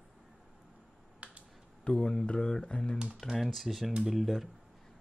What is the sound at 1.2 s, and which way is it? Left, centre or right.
Finger snapping, right.